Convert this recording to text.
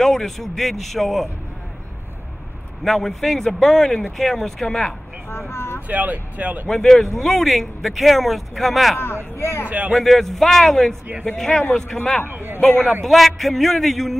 Notice who didn't show up. Now, when things are burning, the cameras come out. Tell it, tell it. When there's looting, the cameras come out. When there's violence, the cameras come out. But when a black community unites,